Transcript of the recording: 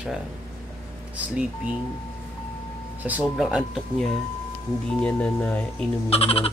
Siya sleeping. Sa sobrang antok niya, hindi niya na nainom yung milk.